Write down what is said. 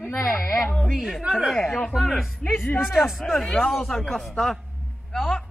Nej. V3. Jag kommer Vi ska snurra och sen kasta. Ja.